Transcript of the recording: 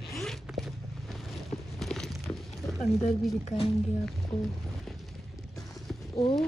तो अंदर भी दिखाएंगे आपको। ओ।